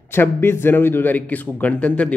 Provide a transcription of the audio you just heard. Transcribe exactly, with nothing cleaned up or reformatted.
छब्बीस जनवरी दो हज़ार इक्कीस को गणतंत्र।